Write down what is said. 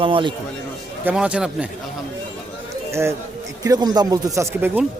আসসালামু আলাইকুম, কেমন আছেন আপনি? কিরকম দাম বলতেছে আজকে বেগুন?